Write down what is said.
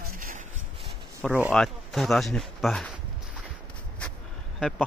Poroaittaa taas sinne päin. Heippa.